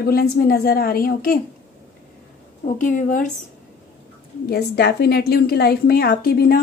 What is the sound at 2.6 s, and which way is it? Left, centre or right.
Speech, left.